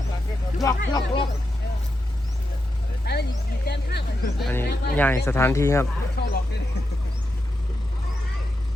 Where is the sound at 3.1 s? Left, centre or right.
Left.